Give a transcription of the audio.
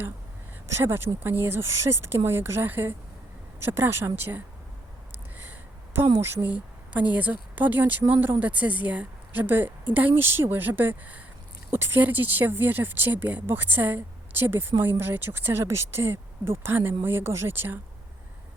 Przebacz mi, Panie Jezu, wszystkie moje grzechy. Przepraszam Cię. Pomóż mi, Panie Jezu, podjąć mądrą decyzję, i daj mi siły, żeby utwierdzić się w wierze w Ciebie, bo chcę Ciebie w moim życiu. Chcę, żebyś Ty był Panem mojego życia.